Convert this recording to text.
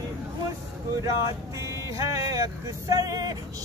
मुस्कुराती है अक्सर।